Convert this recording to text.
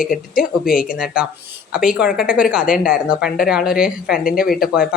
ഇട്ടിട്ട് ഉപയോഗിക്കുന്നത് കേട്ടോ. അപ്പോൾ ഈ കുഴക്കട്ടയ്ക്ക് ഒരു കഥ ഉണ്ടായിരുന്നു. പണ്ടൊരാളൊരു ഫ്രണ്ടിന്റെ വീട്ടിൽ പോയപ്പോൾ.